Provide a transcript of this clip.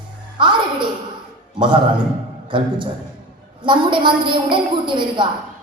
ആരെവിടെ? മഹാറാണി കൽപ്പിച്ചാൽ. നമ്മുടെ മന്ത്രിയെ ഉടൻ കൂട്ടി വരിക.